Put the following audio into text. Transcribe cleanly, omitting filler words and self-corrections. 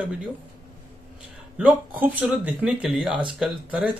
Video. लोग खूबसूरत दिखने के लिए आजकल तरह।